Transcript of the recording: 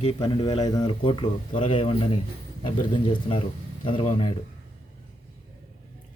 12,500 కోట్లు త్వరగా ఇవ్వండి అని అభ్యర్థన చేస్తున్నారు చంద్రబాబు నాయుడు.